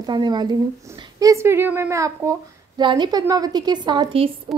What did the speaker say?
बताने वाली हूँ। इस वीडियो में मैं आपको रानी पद्मावती के साथ ही